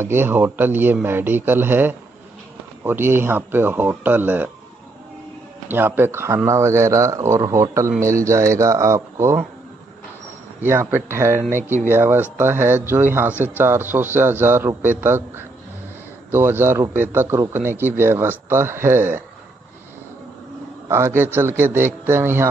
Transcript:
आगे होटल, ये मेडिकल है और ये यहाँ पे होटल है। यहाँ पे खाना वगैरह और होटल मिल जाएगा आपको। यहाँ पे ठहरने की व्यवस्था है, जो यहाँ से 400 से 1000 रुपये तक, 2000 रुपये तक रुकने की व्यवस्था है। आगे चल के देखते हैं यहाँ।